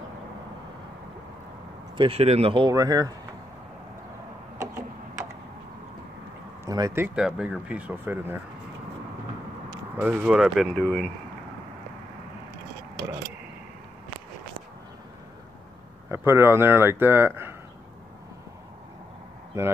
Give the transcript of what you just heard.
Fish it in the hole right here. And I think that bigger piece will fit in there. But this is what I've been doing. Hold on. I put it on there like that. Then I